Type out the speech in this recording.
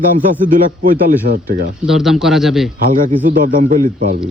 দাম চাচ্ছে 2,45,000 টাকা। দরদাম করা যাবে? হালকা কিছু দরদাম করে নিতে পারবে।